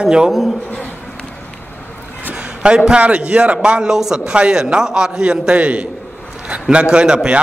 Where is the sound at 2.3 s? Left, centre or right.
Right.